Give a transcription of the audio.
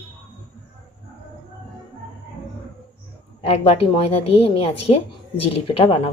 এক বাটি ময়দা দিয়ে আমি আজকে জিলিপিটা বানাবো।